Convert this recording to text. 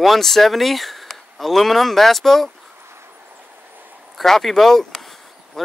170 aluminum bass boat, crappie boat,